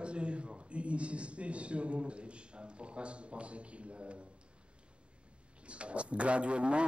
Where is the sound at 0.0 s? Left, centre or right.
Right.